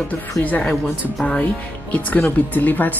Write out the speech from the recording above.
The freezer I want to buy, it's going to be delivered.